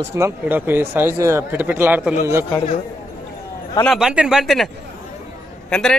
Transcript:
చూసుకుందాం. ఇక్కడ ఒక సైజు పిటపిటలాడుతుంది. ఇదొక కాడు అన్న బంతిని బంతిని ఎంత రేట్?